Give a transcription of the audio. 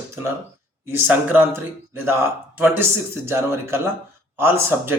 చెప్తున్నారు. ఈ సంక్రాంతి లేదా 26 జనవరి కల్లా ఆల్ సబ్జెక్ట్.